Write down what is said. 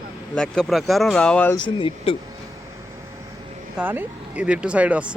లెక్క ప్రకారం రావాల్సింది ఇట్టు, కానీ ఇది ఇటు సైడ్ వస్తుంది.